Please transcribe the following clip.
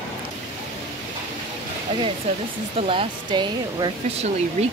Okay, so this is the last day. We're officially